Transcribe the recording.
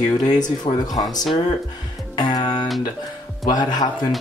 2 days before the concert, and what had happened